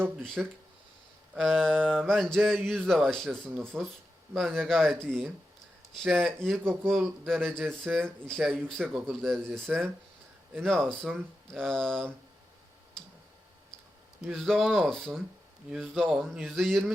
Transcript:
Çok düşük. Bence 100'le başlasın nüfus. Bence gayet iyi. İşte ilkokul derecesi, işte yüksek okul derecesi ne olsun? %10 olsun. %10, %20.